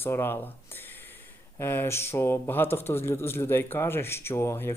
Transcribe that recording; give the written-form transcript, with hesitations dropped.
Сорала. Що багато хто з людей каже, що